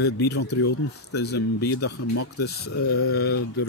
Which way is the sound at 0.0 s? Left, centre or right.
Left.